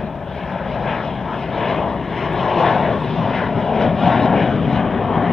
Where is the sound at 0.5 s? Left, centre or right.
Centre.